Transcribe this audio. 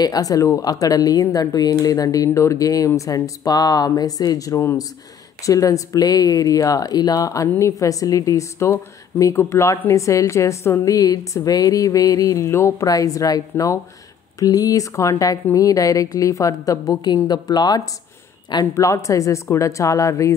అసలు అక్కడ లేనిదంటూ ఏం లేదండి. Indoor games and spa, massage rooms, children's play area, ఇలా అన్ని ఫెసిలిటీస్తో మీకు ప్లాట్ని సేల్ చేస్తుంది. It's very very low price right now. Please contact me directly for the booking the plots, and plot sizes కూడా చాలా.